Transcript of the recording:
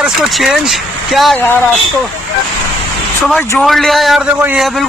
इसको चेंज क्या यार आज तो। सो भाई जोड़ लिया यार, देखो ये बिल्कुल।